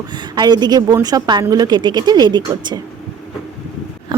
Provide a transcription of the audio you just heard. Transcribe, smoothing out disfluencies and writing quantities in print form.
আর এদিকে বোন সব পানগুলো কেটে কেটে রেডি করছে।